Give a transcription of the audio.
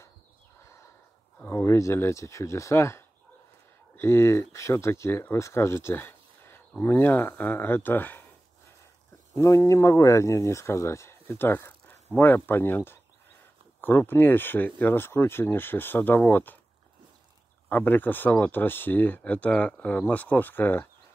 Увидели эти чудеса. И все-таки вы скажете, у меня это... Ну, не могу я не сказать. Итак, мой оппонент, крупнейший и раскрученнейший садовод, абрикосовод России, это московская